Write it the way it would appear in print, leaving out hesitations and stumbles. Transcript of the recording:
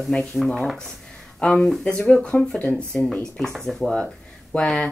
Making marks. There's a real confidence in these pieces of work where